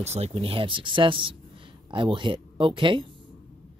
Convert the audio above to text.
Looks like when you have success. I will hit OK.